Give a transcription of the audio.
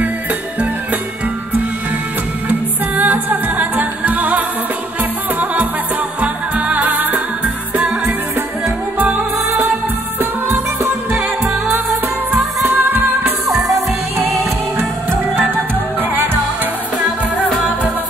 สาวชาวนาจากนอกบ่มีไผปองมาจ้องมาหา ตาอยู่เมืองอุบล บ่มีคนแม่ตาเป็นสาวนา บ่มี ทุ่งและก็ทุ่งแน่นอนสาวบ่รอก็บ่